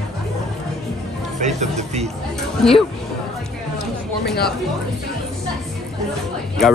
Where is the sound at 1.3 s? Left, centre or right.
Right.